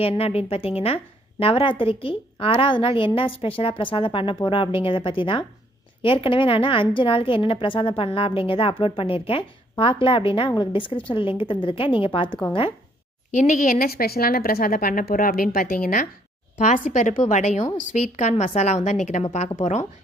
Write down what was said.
என்ன அப்படின்னு பார்த்தீங்கன்னா, நவராத்திரிக்கு ஆறாவது நாள் என்ன ஸ்பெஷலாக பிரசாதம் பண்ண போகிறோம் அப்படிங்கிறத பற்றி தான். ஏற்கனவே நான் 5 நாளுக்கு என்னென்ன பிரசாதம் பண்ணலாம் அப்படிங்கிறத அப்லோட் பண்ணியிருக்கேன். பார்க்கல அப்படின்னா உங்களுக்கு டிஸ்கிரிப்ஷனில் லிங்க் தந்திருக்கேன், நீங்கள் பார்த்துக்கோங்க. இன்றைக்கி என்ன ஸ்பெஷலான பிரசாதம் பண்ண போகிறோம் அப்படின்னு பார்த்தீங்கன்னா, பாசிப்பருப்பு வடையும் ஸ்வீட் கார்ன் மசாலாவும் தான் இன்றைக்கி நம்ம பார்க்க போகிறோம்.